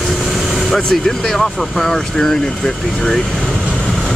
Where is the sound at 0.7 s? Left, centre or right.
Centre.